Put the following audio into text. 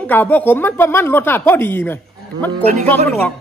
ก็บ่ขม มันประมาณรสชาติพอดีแหม มันกลมกล่อม มันออก